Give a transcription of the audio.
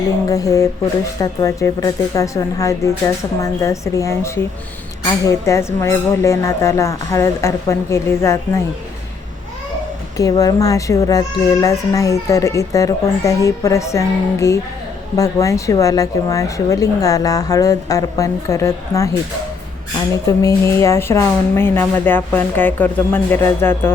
लिंग हे पुरुष तत्वाचे प्रतीक असून हळदीचा संबंध स्त्रियांशी आहे. त्याचमुळे भोलेनाथाला हळद अर्पण केली जात नाही. केवळ महाशिवरात्रीलाच नाही तर इतर कोणत्याही प्रसंगी भगवान शिवाला किंवा शिवलिंगाला हळद अर्पण करत नाहीत. आणि तुम्हीही या श्रावण महिन्यामध्ये आपण काय करतो, मंदिरात जातो.